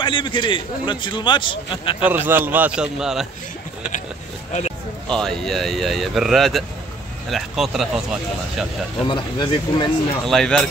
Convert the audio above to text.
علي بكري ولا تمشي للماتش؟ فرجنا الماتش هاد النهار. اي اي اي براد على حقه وطريقه، تبارك الله. شوف شوف. ومرحبا بكم عندنا. الله يبارك.